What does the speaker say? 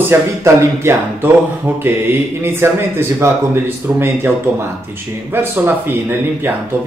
Si avvita l'impianto, ok, inizialmente si fa con degli strumenti automatici, verso la fine l'impianto